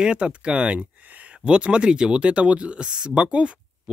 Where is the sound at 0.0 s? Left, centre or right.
Right.